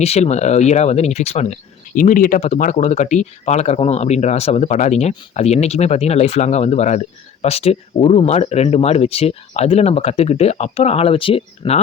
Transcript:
Initial இயராக வந்து நீங்கள் fix பண்ணுங்கள். இமீடியட்டாக 10 மாடை கொண்டு வந்து கட்டி பாலை கறக்கணும் அப்படின்ற ஆசை வந்து படாதீங்க. அது என்றைக்குமே பார்த்தீங்கன்னா லைஃப் லாங்காக வந்து வராது. ஃபஸ்ட்டு ஒரு மாடு 2 மாடு வச்சு அதில் நம்ம கற்றுக்கிட்டு அப்புறம் ஆளை வச்சு நான்.